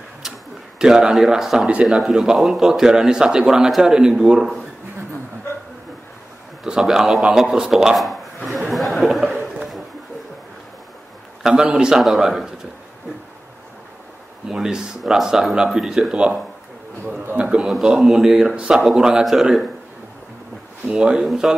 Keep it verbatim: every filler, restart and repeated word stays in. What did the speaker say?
Diarani rasah dhisik Nabi numpak unta, diarani sah cek kurang ajar ning dhuwur. Terus sampai angop-angop terus tawaf. Sampeyan muni sah ta ora gitu. Muni rasah Nabi dhisik tawaf. Ngagem unta, muni sah kok kurang ajar ya. Wah, misalnya.